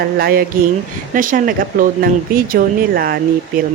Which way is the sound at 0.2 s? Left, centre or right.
Right.